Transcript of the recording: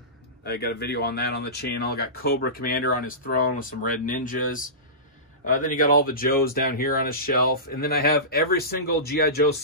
I got a video on that on the channel. I got Cobra Commander on his throne with some red ninjas. Then you got all the Joes down here on a shelf. And then I have every single G.I. Joe.